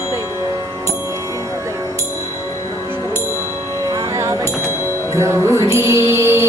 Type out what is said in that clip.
Gauri.